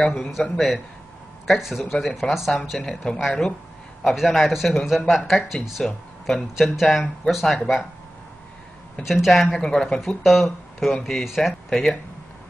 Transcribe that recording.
Hướng dẫn về cách sử dụng giao diện Flasum trên hệ thống iGroup. Ở video này tôi sẽ hướng dẫn bạn cách chỉnh sửa phần chân trang website của bạn. Phần chân trang hay còn gọi là phần footer thường thì sẽ thể hiện.